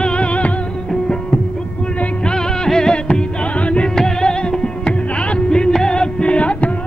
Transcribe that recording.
ٹکڑے شاہ دی جان دے، راکھی نے۔